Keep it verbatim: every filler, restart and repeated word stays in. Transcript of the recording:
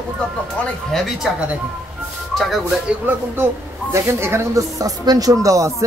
কিন্তু আপনার অনেক হেভি চাকা, দেখেন চাকাগুলো, এগুলো কিন্তু দেখেন এখানে কিন্তু সাসপেনশন দেওয়া আছে।